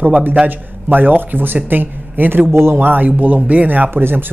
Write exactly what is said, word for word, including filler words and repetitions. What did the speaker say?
Probabilidade maior que você tem entre o bolão A e o bolão B, né? A, por exemplo, se